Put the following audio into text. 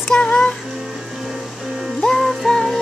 Sky.